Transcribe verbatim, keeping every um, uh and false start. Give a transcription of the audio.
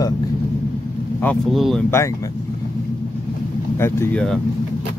Off a little embankment at the uh,